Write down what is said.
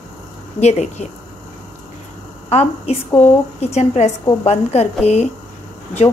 ये देखिए, अब इसको किचन प्रेस को बंद करके जो